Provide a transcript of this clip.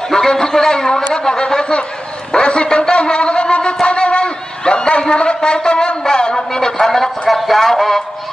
ลูกยังพลิกไม่ได้อยู่นะครับบอกว่าเบอร์10เบอร์10ยังได้อยู่นะครับลูกนี้ไปได้ไหมยังได้อยู่นะครับไปต้นล้นแม่ลูกนี้ไม่ทันนะครับสกัดยาวออก